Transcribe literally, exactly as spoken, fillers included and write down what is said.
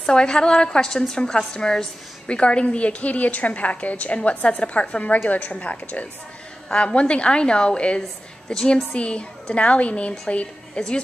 So I've had a lot of questions from customers regarding the Acadia trim package and what sets it apart from regular trim packages. Um, one thing I know is the G M C Denali nameplate is used